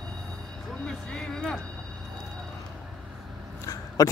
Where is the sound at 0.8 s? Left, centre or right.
Centre.